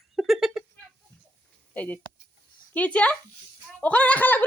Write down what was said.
এই যে কি হয়েছে, ওখানে রাখা লাগবে।